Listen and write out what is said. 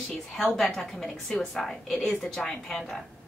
Hell-bent on committing suicide. It is the giant panda.